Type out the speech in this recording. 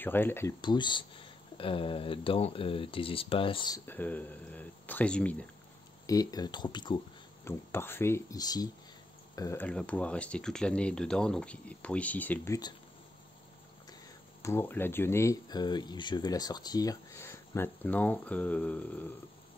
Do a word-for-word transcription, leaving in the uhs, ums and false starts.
Elle pousse euh, dans euh, des espaces euh, très humides et euh, tropicaux. Donc parfait ici, euh, elle va pouvoir rester toute l'année dedans. Donc pour ici c'est le but. Pour la dionée, euh, je vais la sortir maintenant euh,